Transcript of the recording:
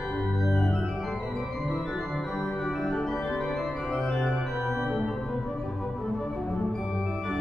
(no speech)